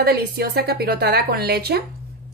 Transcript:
Deliciosa capirotada con leche.